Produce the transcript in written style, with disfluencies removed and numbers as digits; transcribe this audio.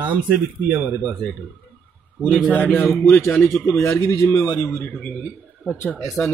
नाम से बिकती है हमारे पास आइटम पूरे बाजार में, पूरे चांदनी चौक के बाजार की भी जिम्मेवारी होगी रेटों की मेरी। अच्छा, ऐसा।